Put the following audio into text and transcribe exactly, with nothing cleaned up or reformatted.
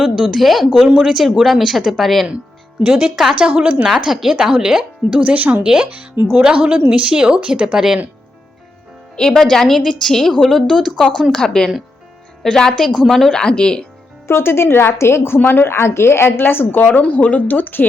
দুধে গোলমরিচের গুঁড়া মেশাতে পারেন। যদি কাঁচা হলুদ না থাকে, তাহলে দুধের সঙ্গে গুঁড়া হলুদ মিশিয়েও খেতে পারেন। এবার জানিয়ে দিচ্ছি হলুদ দুধ কখন খাবেন। রাতে ঘুমানোর আগে। প্রতিদিন রাতে ঘুমানোর আগে এক গ্লাস গরম হলুদ দুধ খেয়ে।